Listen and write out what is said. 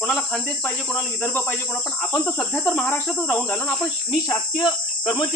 कोणाला खानदेश पाहिजे, कोणाला विदर्भ पाहिजे, कोणाला, पण आपण तर सध्या तर महाराष्ट्रातच राहून राहिलो ना. मी शासकीय कर्मचारी.